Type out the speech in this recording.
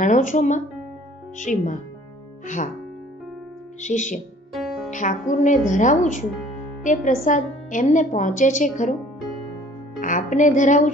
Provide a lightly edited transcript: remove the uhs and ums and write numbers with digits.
જાણો છો માં? શ્રી મા: હા. શિષ્ય: ઠાકુરને ધરાવું છું તે પ્રસાદ એમને પહોંચે છે ખરો? આપને ધરાવું.